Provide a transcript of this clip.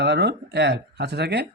11-র 1, হাতে থাকে।